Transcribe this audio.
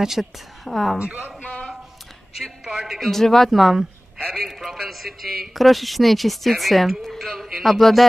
Значит, Дживатма, крошечные частицы, обладают